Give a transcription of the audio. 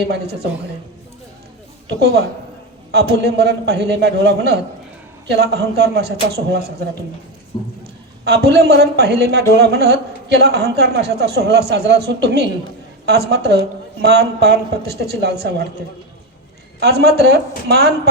मानेचे चौघडे. तुकोबा, आपुले मरण पाहिले म्या डोळा म्हणत केला अहंकार नाशाचा सोहळा साजरा तुम्ही. आपुले मरण पाहिले म्या डोळा म्हणत केला अहंकार नाशाचा सोहळा साजरा तुम्ही. आज मात्र मान पान प्रतिष्ठेची लालसा वाढते. आज मात्र मान.